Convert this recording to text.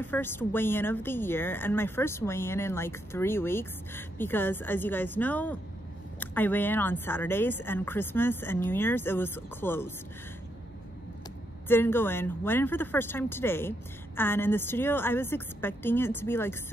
First weigh-in of the year and my first weigh-in in like 3 weeks, because as you guys know, I weigh in on Saturdays, and Christmas and New Year's it was closed. Didn't go in, went in for the first time today, and in the studio I was expecting it to be like